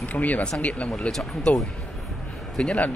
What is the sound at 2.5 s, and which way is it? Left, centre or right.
Speech, centre.